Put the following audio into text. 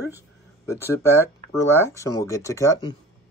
But sit back, relax, and we'll get to cutting.